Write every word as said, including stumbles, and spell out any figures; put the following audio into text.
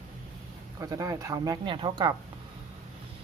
ก็จะได้ tau max เนี่ยเท่ากับ